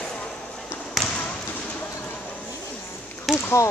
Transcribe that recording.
Who called?